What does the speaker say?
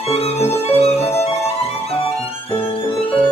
(no speech)